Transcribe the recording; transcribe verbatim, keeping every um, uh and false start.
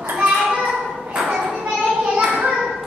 मैं तो सबसे पहले खेला।